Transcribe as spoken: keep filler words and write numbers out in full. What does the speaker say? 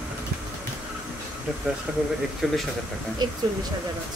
এটা প্রাইসটা পড়বে একচল্লিশ হাজার টাকা। একচল্লিশ হাজার।